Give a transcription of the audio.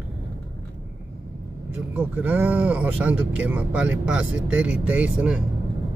Chúng có cái đó ở sang được cái mà ba lì ba sẽ tê lì tê xí nè.